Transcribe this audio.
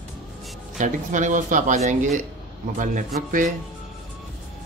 Settings में आने के बाद दोस्तों आप आ जाएंगे मोबाइल नेटवर्क पे।